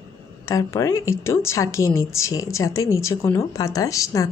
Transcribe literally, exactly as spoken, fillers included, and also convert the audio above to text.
তারপরে একটু ঝাঁকিয়ে নিচ্ছি যাতে নিচে কোনো বাতাস না।